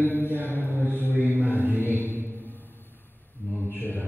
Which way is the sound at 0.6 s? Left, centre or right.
Right.